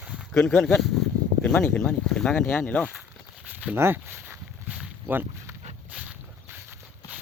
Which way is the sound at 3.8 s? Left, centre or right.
Right.